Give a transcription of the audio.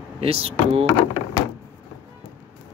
S2.